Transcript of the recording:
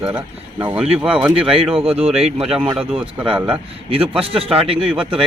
ನಾವು only ride ಹೋಗೋದು, ride ಮಜಾ ಮಾಡೋದು ಗೋಸ್ಕರ ಅಲ್ಲ. ಇದು ಫಸ್ಟ್ ಸ್ಟಾರ್ಟಿಂಗು ಇವತ್ತು.